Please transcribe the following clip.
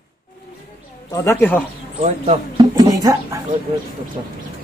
To dak ke ho. Oi, to. Ini tha. Oi, oi, to, to.